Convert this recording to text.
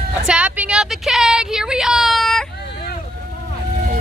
Tapping of the keg, here we are.